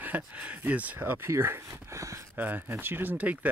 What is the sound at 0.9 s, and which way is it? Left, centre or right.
Speech, right.